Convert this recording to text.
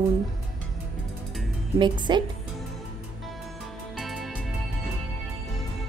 Mix it.